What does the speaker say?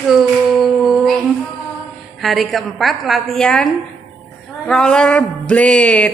Hari keempat latihan rollerblade.